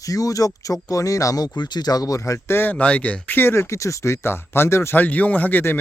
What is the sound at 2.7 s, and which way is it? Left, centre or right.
Speech, left.